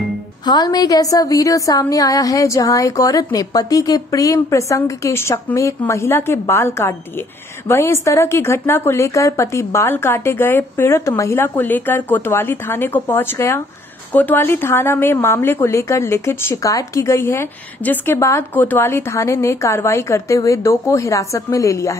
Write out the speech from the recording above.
हाल में एक ऐसा वीडियो सामने आया है जहां एक औरत ने पति के प्रेम प्रसंग के शक में एक महिला के बाल काट दिए। वहीं इस तरह की घटना को लेकर पति बाल काटे गए पीड़ित महिला को लेकर कोतवाली थाने को पहुंच गया। कोतवाली थाना में मामले को लेकर लिखित शिकायत की गई है, जिसके बाद कोतवाली थाने ने कार्रवाई करते हुए दो को हिरासत में ले लिया है।